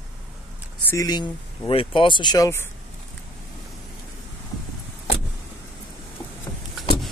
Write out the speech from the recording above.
Ceiling, rear parcel shelf.